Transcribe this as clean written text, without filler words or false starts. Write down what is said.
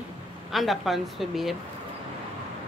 Underpants fi babe.